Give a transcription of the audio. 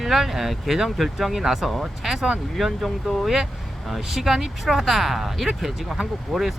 날 개정 결정이 나서 최소한 1년 정도의 시간이 필요하다. 이렇게 지금 한국거래소.